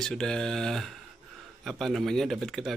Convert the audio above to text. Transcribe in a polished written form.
Sudah apa namanya dapat kita